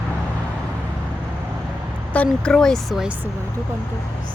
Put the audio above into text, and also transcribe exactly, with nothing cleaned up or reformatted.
ต้นกล้วยสวยๆ ทุกคนดู